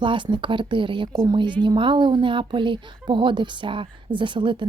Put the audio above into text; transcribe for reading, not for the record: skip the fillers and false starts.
Власник квартири, яку ми знімали у Неаполі, погодився заселити.